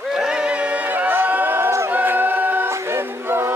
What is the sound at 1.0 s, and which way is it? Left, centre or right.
A capella, right.